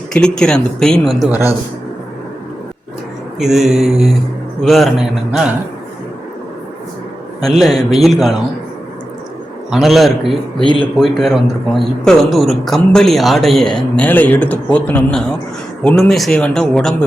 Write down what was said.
கிழிக்கிற அந்த பெயின் வந்து வராது. இது உதாரணம் என்னென்னா, நல்ல வெயில் காலம், அனலாக இருக்குது, வெயிலில் போயிட்டு வேறு வந்திருக்கோம். இப்போ வந்து ஒரு கம்பளி ஆடையை மேலே எடுத்து போத்துனோம்னா ஒன்றுமே செய்ய வேண்டாம், உடம்பு.